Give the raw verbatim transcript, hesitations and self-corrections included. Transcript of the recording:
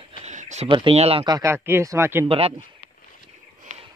Sepertinya langkah kaki semakin berat.